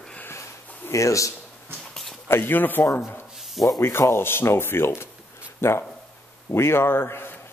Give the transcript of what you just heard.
Is a uniform, what we call a snowfield. Now, we are